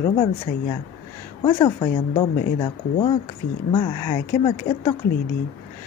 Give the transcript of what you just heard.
الرومانسية، وسوف ينضم إلى قواك مع حاكمك التقليدي.